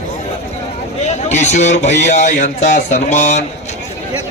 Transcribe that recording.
किशोर भैया यांचा सन्मान.